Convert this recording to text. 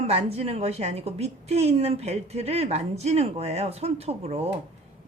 만지는 것이 아니고 밑에 있는 벨트를 만지는 거예요. 손톱으로.